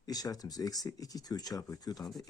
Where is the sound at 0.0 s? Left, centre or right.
Left.